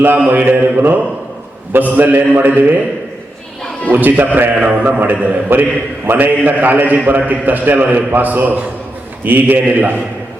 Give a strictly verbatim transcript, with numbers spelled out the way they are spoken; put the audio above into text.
ಎಲ್ಲ ಮಹಿಳೆಯರಿಗೂ ಬಸ್ನಲ್ಲಿ ಏನು ಮಾಡಿದ್ದೀವಿ? ಉಚಿತ ಪ್ರಯಾಣವನ್ನು ಮಾಡಿದ್ದೇವೆ. ಬರೀ ಮನೆಯಿಂದ ಕಾಲೇಜಿಗೆ ಬರೋಕ್ಕಿತ್ತಷ್ಟೇ ಅಲ್ವಾ ನೀವು ಪಾಸು? ಈಗೇನಿಲ್ಲ.